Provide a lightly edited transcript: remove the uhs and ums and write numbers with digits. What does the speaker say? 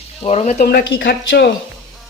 গরমে তোমরা কি খাচ্ছ?